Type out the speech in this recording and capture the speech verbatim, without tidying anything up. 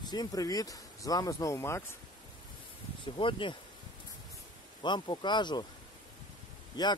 Всім привіт! З вами знову Макс. Сьогодні вам покажу, як